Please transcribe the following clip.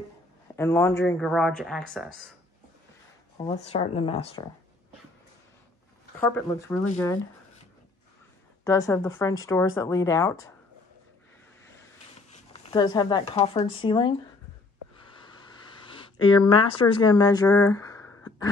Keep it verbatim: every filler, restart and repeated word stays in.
And laundry and garage access. Well, let's start in the master. Carpet looks really good. Does have the French doors that lead out. Does have that coffered ceiling. Your master is gonna measure